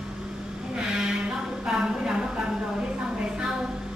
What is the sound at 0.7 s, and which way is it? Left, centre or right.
Sheep, centre.